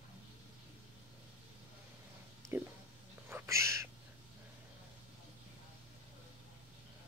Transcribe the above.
Whoosh.